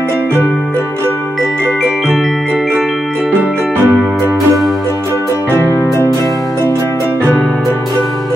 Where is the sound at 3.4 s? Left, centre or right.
Right.